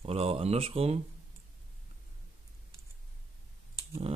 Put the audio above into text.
Oder auch andersrum.